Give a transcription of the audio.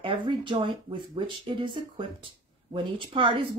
Every joint with which it is equipped, when each part is